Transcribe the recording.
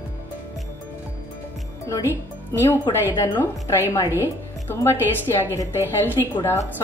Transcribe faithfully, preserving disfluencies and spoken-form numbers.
ನೋಡಿ, ನೀವು ಕೂಡ ಇದನ್ನು ಟ್ರೈ ಮಾಡಿ, ತುಂಬ ಟೇಸ್ಟಿಯಾಗಿರುತ್ತೆ, ಹೆಲ್ದಿ ಕೂಡ.